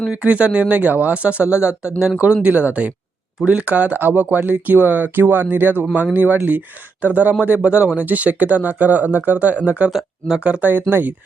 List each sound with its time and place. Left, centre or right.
0.1 s speech: right
2.4 s speech: right
9.9 s speech: centre
10.4 s speech: right